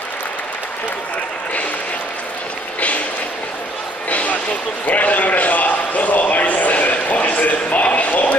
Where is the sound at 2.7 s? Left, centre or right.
Left.